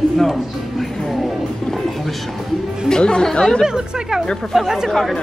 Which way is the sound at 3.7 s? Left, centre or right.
Right.